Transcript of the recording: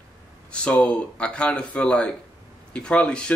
So I kind of feel like he probably should.